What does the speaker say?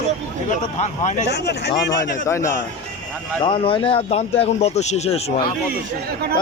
এবার তো ধান হয় না। ধান হয় না, তাই না? ধান হয় না, আর ধান তো এখন বত শেষের সময়।